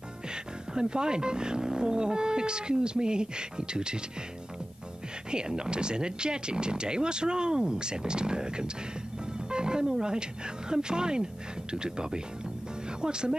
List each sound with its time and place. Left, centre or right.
0.3 s speech: right
5.3 s speech: centre